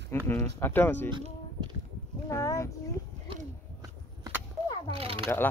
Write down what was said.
Ada masih. Lagi. Enggak lah.